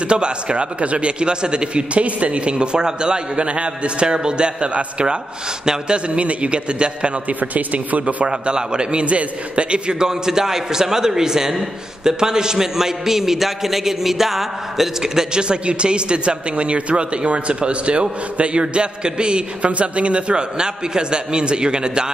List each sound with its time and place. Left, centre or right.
0.1 s a man's voice: right
6.0 s a man's voice: right
7.2 s a man's voice: right
8.3 s a man's voice: right
9.0 s a man's voice: right
10.0 s a man's voice: centre
15.3 s a man's voice: right